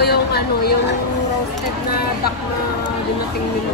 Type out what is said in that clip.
Yung ano, yung roasted na duck na dumating nila.